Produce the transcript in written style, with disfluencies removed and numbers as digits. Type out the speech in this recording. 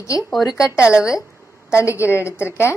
ஒரு கட்டு அளவு தண்டுக்கீரை எடுத்திருக்கேன்.